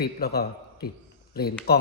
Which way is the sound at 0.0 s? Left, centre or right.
Left.